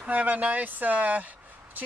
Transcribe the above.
I have a nice